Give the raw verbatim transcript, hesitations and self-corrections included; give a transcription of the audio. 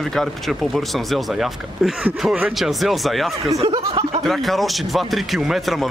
Вика, аре, пичове, по-бързо съм взел заявка. Той вече е взел заявка за... Трябва да кара още два-три километра, ма.